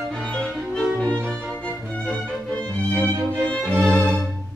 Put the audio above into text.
(no speech)